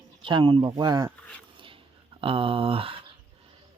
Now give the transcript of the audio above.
ช่างมันบอกว่า